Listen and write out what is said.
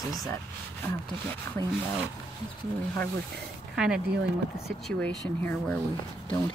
That I have to get cleaned out. It's really hard. We're kind of dealing with the situation here where we don't